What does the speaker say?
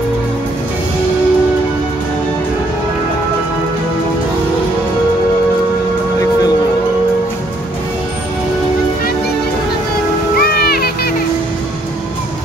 Ik film.